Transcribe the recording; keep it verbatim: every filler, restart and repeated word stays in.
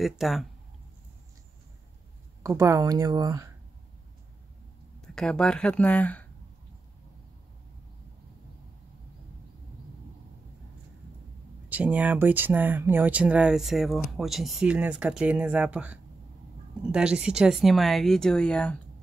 Цвета. Губа у него такая бархатная. Очень необычная. Мне очень нравится его очень сильный каттлейный запах. Даже сейчас, снимая видео, я